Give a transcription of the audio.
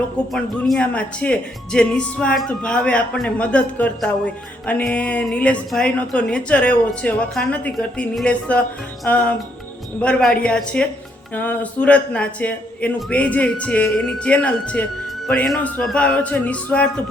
લોકો પણ દુનિયામાં છે જે નિસ્વાર્થ ભાવે આપણને મદદ કરતા હોય. અને નિલેશભાઈનો તો નેચર એવો છે, વખાણ નથી કરતી. નિલેશ બરવાડિયા છે, સુરતના છે, એનું પેજે છે, એની ચેનલ છે, પણ એનો સ્વભાવ એવો છે નિસ્વાર્થ.